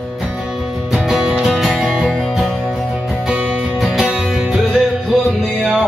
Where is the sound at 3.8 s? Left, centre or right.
Centre.